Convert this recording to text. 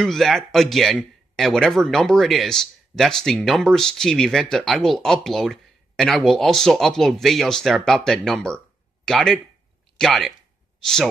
Do that again, and whatever number it is, that's the NumbersTV event that I will upload, and I will also upload videos that are about that number. Got it? Got it. So